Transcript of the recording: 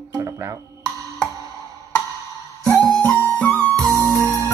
Rất là độc đáo.